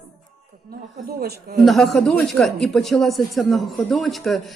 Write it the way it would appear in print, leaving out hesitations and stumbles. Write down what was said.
Как многоходовочка. Многоходовочка, і почалася ця многоходовочка.